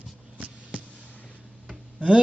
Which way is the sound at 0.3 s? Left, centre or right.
Right.